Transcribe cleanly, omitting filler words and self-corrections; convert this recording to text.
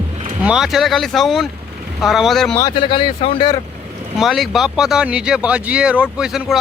মা ছেলে কালী সাউন্ড। আর আমাদের মা ছেলে কালী সাউন্ডের মালিক বাপ্পাদা নিজে বাজিয়ে রোড পজিশন করে।